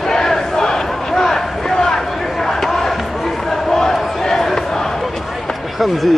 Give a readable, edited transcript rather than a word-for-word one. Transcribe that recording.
خنزير.